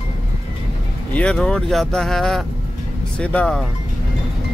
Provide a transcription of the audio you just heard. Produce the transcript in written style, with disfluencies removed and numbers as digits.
ये रोड जाता है सीधा।